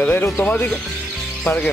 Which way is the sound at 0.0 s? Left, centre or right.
Left.